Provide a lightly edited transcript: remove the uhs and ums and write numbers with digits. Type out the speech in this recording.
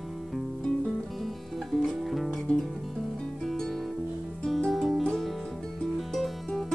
(no speech)